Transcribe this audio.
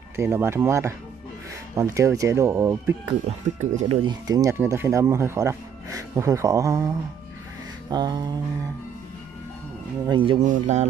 Thì là 300W rồi. Còn chơi chế độ pick cự chế độ gì tiếng Nhật người ta phiên âm hơi khó đọc, hơi khó hình dung là.